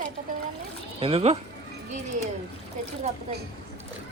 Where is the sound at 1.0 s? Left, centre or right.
Centre.